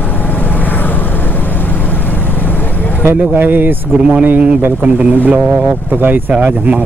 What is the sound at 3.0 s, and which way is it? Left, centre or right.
Speech, right.